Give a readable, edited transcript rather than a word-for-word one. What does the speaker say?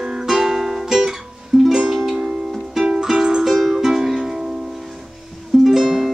(no speech)